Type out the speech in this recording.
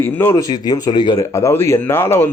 இன்னொரு விஷயத்தையும் சொல்லியிருக்காரு. அதாவது என்னால்.